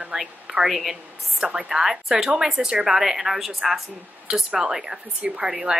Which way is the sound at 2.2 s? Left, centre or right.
Centre.